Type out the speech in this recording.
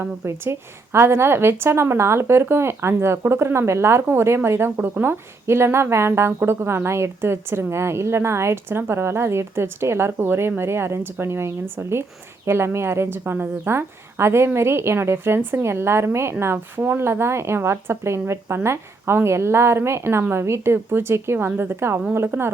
போயிடுச்சு. அதனால் வச்சா நம்ம 4 பேருக்கும் அந்த கொடுக்குற நம்ம எல்லாருக்கும் ஒரே மாதிரி தான் கொடுக்கணும். இல்லைன்னா வேண்டாம், கொடுக்க வேணாம், எடுத்து வச்சுருங்க. இல்லைன்னா ஆயிடுச்சுன்னா பரவாயில்ல, அதை எடுத்து வச்சுட்டு எல்லாருக்கும் ஒரே மாதிரி அரேஞ்ச் பண்ணி வைங்கன்னு சொல்லி எல்லாமே அரேஞ்ச் பண்ணது தான். அதேமாரி என்னுடைய ஃப்ரெண்ட்ஸுங்க எல்லாருமே நான் ஃபோனில் தான் என் வாட்ஸ்அப்பில் இன்வைட் பண்ணேன். அவங்க எல்லாருமே நம்ம வீட்டு பூஜைக்கு வந்ததுக்கு அவங்களுக்கும் நான்.